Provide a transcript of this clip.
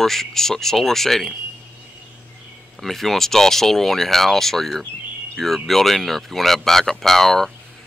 Solar shading. I mean, if you want to install solar on your house or your building, or if you want to have backup power.